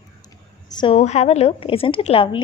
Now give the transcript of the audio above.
So have a look, isn't it lovely?